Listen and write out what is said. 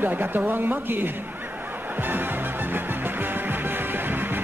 I got the wrong monkey.